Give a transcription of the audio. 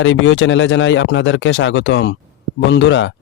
Review চ্যানেলে জানাই আপনাদেরকে স্বাগতম। বন্ধুরা,